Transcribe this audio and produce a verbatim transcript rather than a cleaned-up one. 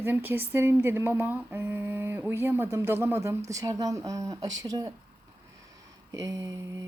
Dedim, kestireyim dedim ama e, uyuyamadım, dalamadım. Dışarıdan e, aşırı e,